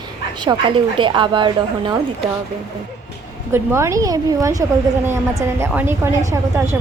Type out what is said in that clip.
সকালে উঠে আবার রওনাও দিতে হবে। Good morning everyone, সকলকে জানাই আমার চ্যানেলে অনেক অনেক স্বাগত। আশা